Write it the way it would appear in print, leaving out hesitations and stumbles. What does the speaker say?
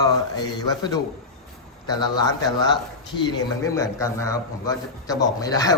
ไอ้วัสดุ แต่ละร้านแต่ละที่เนี่ยมันไม่เหมือนกันนะครับ ผมก็จะบอกไม่ได้